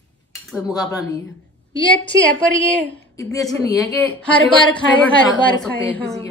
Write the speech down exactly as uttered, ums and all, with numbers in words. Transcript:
कोई मुकाबला नहीं है। ये अच्छी है पर ये इतनी अच्छी नहीं है कि हर बार खाए, हर बार खाए। हाँ।